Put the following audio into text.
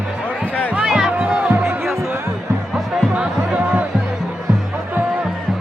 কি আছে?